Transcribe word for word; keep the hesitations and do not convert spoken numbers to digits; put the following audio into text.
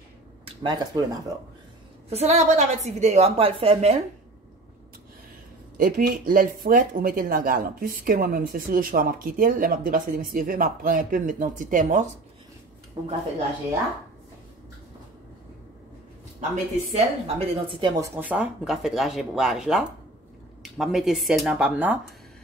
M pa gen pwoblèm avè w. So se la n ap avèk ti videyo a, m pral fèmen l. Epi, lè l frèt, ou mete l nan galon. Piske mwen menm se sou recho a m ap kite l, lè m ap deplase demen si Dye vle, m ap pran enpe, m mete nan ti tèmòs pou m ka fè graje a. M ap mete sèl, m ap mete nan ti tèmòs konsa, pou m ka fè graje vwayaj la. M ap mete sèl nan pa m nan.